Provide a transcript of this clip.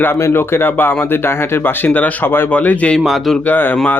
গ্রামের লোকেরা বা আমাদের দাঁইহাটের বাসিন্দারা সবাই বলে যে এই মা দুর্গা, মা